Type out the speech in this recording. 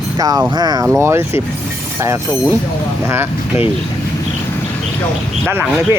95 110 80 นะฮะนี่ ด้านหลังเลยพี่